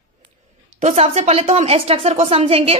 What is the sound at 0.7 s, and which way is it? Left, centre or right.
A woman's voice, right.